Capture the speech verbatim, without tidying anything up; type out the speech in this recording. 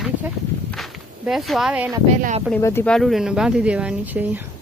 છે. ભેંસો આવે એના પહેલા આપણી બધી પાડુડીને બાંધી દેવાની છે અહીંયા.